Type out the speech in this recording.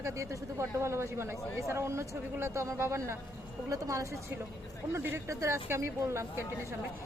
টাকা দিয়ে তো শুধু বড্ড ভালোবাসি বানাইছি, এছাড়া অন্য ছবিগুলো তো আমার বাবার না, ওগুলো তো মানুষের ছিল। অন্য ডিরেক্টরদের আজকে আমি বললাম ক্যান্টিনের সামনে।